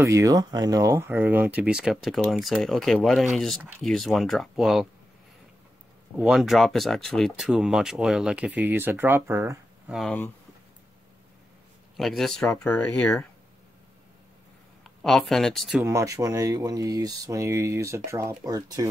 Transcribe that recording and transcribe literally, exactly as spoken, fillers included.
Of you, I know, are going to be skeptical and say, okay, why don't you just use one drop? Well, one drop is actually too much oil. Like if you use a dropper, um, like this dropper right here, often it's too much when you when you use when you use a drop or two.